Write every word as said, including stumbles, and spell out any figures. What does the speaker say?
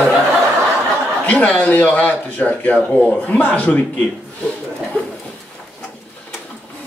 Kínálni a hátizsákjából. Második kép.